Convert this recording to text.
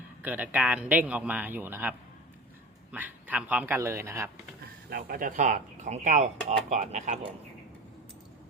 เกิดอาการเด้งออกมาอยู่นะครับ มาทำพร้อมกันเลยนะครับ เราก็จะถอดของเก่าออกก่อนนะครับผม